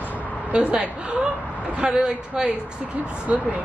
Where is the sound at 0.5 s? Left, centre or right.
Right.